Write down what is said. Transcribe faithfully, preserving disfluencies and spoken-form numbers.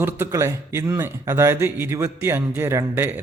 സുഹൃത്തുക്കളെ, ഇന്ന് അതായത് ഇരുപത്തി അഞ്ച് രണ്ട്.